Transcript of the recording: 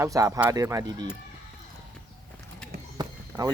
อุตส่าห์พาเดินมาดีๆ เอา